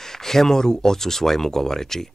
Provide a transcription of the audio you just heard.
Hemoru ocu svojemu govoreći.